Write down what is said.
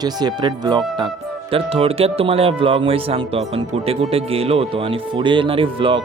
Separate blog टाक. तर थोडक्यात तुम्हाला या ब्लॉगमध्ये सांगतो आपण कुठे कुठे गेलो होतो आणि पुढे येणारे ब्लॉग.